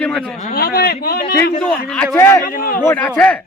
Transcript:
আছে, কিন্তু আছে বোর্ড আছে।